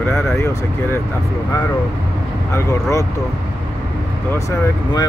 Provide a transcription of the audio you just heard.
Ahí o se quiere aflojar o algo roto. Todo se ve nuevo.